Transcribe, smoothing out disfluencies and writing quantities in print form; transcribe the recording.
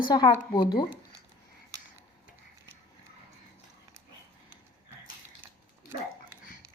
ಸಹ ಹಾಕ್ಬೋದು.